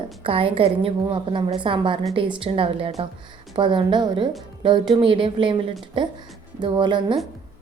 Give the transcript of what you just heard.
കായം കരിഞ്ഞു പോകും. അപ്പോൾ നമ്മുടെ സാമ്പാറിന് ടേസ്റ്റ് ഉണ്ടാവില്ല കേട്ടോ. അപ്പോൾ അതുകൊണ്ട് ഒരു law to medium ഫ്ലെയിമിലിട്ടിട്ട് ഇതുപോലെ ഒന്ന്